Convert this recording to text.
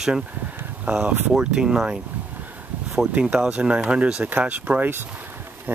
14,900. 14,900 is the cash price.